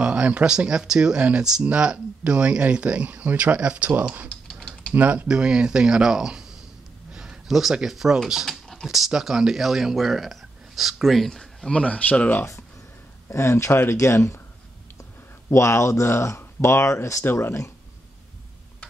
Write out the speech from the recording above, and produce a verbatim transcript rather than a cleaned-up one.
Uh, I'm pressing F two and it's not doing anything. Let me try F twelve. Not doing anything at all. It looks like it froze. It's stuck on the Alienware screen. I'm gonna shut it off and try it again while the bar is still running.